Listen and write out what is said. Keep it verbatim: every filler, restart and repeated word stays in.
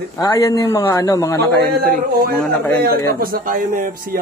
Ah, ayan yung mga ano, mga naka-entry. Mga naka-entry yan. Tapos naka-M F C.